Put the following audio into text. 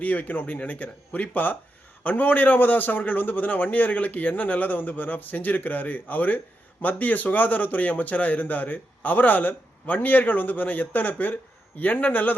புரிய வைக்கணும் அப்படின்னு நினைக்கிறேன். குறிப்பா அன்புமணி ராமதாஸ் அவர்கள் வந்து பார்த்தீங்கன்னா வன்னியர்களுக்கு என்ன நல்லதை வந்து பார்த்தீங்கன்னா செஞ்சிருக்கிறாரு. அவர் மத்திய சுகாதாரத்துறை அமைச்சராக இருந்தார். அவரால் வன்னியர்கள் வந்து பார்த்தீங்கன்னா எத்தனை பேர் என்ன நல்லதை